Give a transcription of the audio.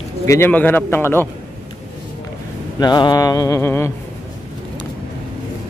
Ganyan maghanap ng ano, ng.